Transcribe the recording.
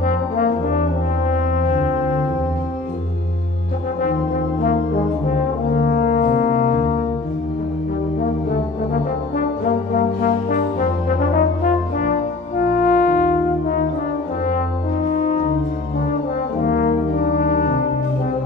(no speech)